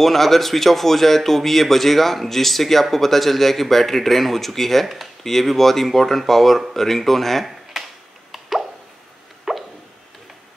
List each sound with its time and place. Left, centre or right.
0.0 s speech: centre
8.3 s plop: centre
9.5 s a sound: centre